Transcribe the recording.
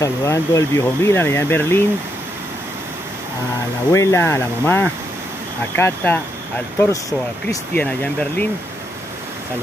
Saludando al viejo Milan allá en Berlín, a la abuela, a la mamá, a Cata, al Torso, a Cristian allá en Berlín.